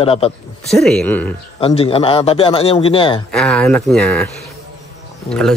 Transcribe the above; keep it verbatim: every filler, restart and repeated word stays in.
Dapat. Sering. Anjing, anak, tapi anaknya mungkin ya. Ah, anaknya. Hmm. Kalau.